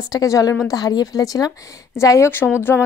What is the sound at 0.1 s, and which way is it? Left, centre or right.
Speech, left.